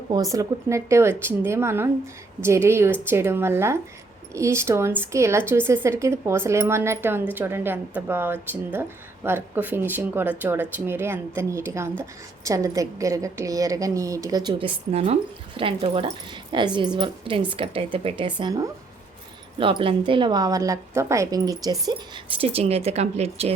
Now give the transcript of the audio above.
పూసలు కుట్టినట్టే వచ్చింది మనం జరీ యూస్ చేయడం వల్ల. ఈ స్టోన్స్కి ఇలా చూసేసరికి ఇది పూసలేమో అన్నట్టే ఉంది. చూడండి ఎంత బాగా వచ్చిందో వర్క్, ఫినిషింగ్ కూడా చూడొచ్చు మీరు ఎంత నీట్గా ఉందో. చాలా దగ్గరగా క్లియర్గా నీట్గా చూపిస్తున్నాను. ఫ్రంట్ కూడా as usual prince cut అయితే పెట్టేశాను. లోపలంతా ఇలా ఓవర్లాక్తో పైపింగ్ ఇచ్చేసి స్టిచ్చింగ్ అయితే కంప్లీట్.